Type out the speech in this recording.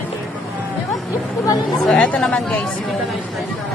So, eto naman guys yung